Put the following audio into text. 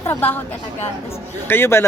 Trabaho talaga. Kayo ba?